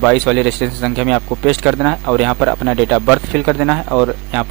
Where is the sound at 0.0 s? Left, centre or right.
Centre.